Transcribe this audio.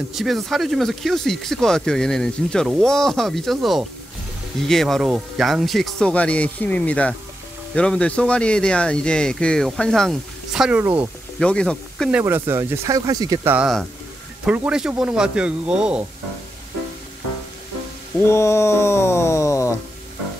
집에서 사료 주면서 키울 수 있을 것 같아요, 얘네는 진짜로. 와, 미쳤어. 이게 바로 양식 쏘가리의 힘입니다. 여러분들, 쏘가리에 대한 이제 그 환상 사료로 여기서 끝내버렸어요. 이제 사육할 수 있겠다. 돌고래쇼 보는 것 같아요, 그거. 우와.